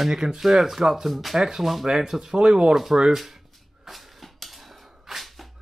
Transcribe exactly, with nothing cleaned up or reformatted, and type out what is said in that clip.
And you can see it's got some excellent vents. It's fully waterproof.